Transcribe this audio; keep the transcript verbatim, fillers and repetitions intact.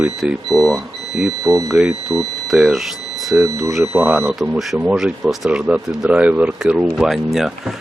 По, і по гейту теж. Це дуже погано, тому що може постраждати драйвер керування.